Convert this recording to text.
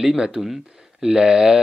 La.